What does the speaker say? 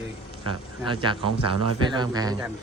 ครับอาจากของสาวน้อยเพชรบ้านแพง ให้เราอยู่ด้วยกัน